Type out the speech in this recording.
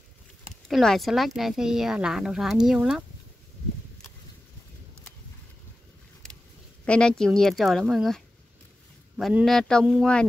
Cái loại xà lách này thì lá nó ra nhiều lắm. Cây này chịu nhiệt rồi lắm mọi người. Vẫn trồng ngoài.